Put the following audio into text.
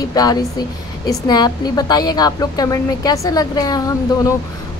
प्यारी सी स्नैप ली। बताइएगा आप लोग कमेंट में कैसे लग रहे हैं हम दोनों।